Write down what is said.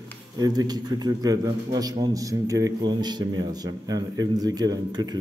Evdeki kötülüklerden ulaşmanız için gerekli olan işlemi yazacağım. Yani evinize gelen kötülük.